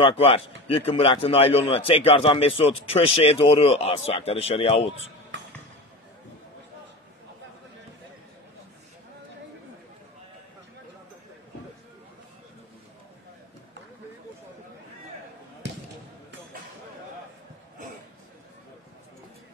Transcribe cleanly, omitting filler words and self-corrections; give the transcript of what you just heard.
Burak var. Yakın bıraktı naylonuna. Tekrardan Mesut köşeye doğru. Asfak'ta dışarıya out.